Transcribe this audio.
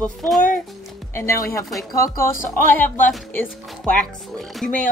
before, and now we have Fuecoco, so all I have left is Quaxly. You may